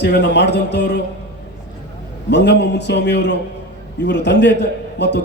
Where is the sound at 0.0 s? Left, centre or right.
Left.